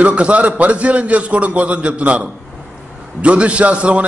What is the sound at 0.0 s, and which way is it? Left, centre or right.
A man's voice, right.